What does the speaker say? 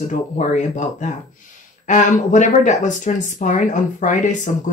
So don't worry about that. Whatever that was transpiring on Friday, some good.